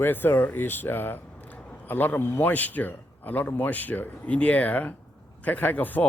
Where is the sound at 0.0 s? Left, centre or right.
Left.